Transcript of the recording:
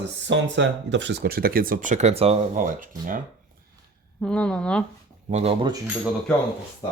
Ssące i to wszystko, czyli takie, co przekręca wałeczki, nie? No, no, no. Mogę obrócić tego do pionu postawić.